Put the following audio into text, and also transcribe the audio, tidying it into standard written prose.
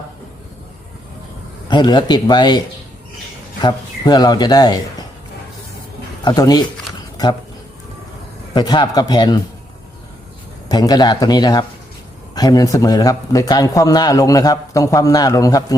ให้เหลือติดไว้ ครับ เพื่อเราจะได้ เอาตัวนี้ครับ ไปทาบกับแผ่นกระดาษตัวนี้นะครับ ให้มันเสมอนะครับ โดยการคว่ำหน้าลงนะครับ ต้องคว่ำหน้าลงครับ